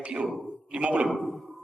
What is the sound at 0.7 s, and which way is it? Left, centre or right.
Speech, right.